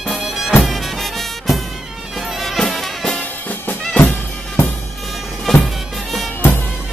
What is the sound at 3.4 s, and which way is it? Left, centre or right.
Music, left.